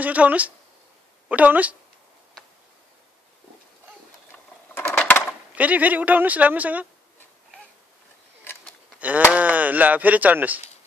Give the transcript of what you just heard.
उठाउनुहोस्, उठाउनुहोस्, फेरि फेरि उठाउनुहोस् राम्रोसँग। ल फेरि चढ्नुहोस्।